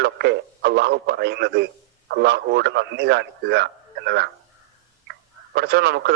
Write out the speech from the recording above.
ഒക്കെ അള്ളാഹു പറയുന്നത് അള്ളാഹുവോട് നന്ദി കാണിക്കുക എന്നതാണ്. പടച്ചോൻ നമുക്ക്.